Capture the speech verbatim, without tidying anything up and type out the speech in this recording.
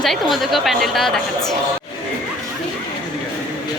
যাই, তোমাদেরকেও প্যান্ডেলটা দেখাচ্ছি।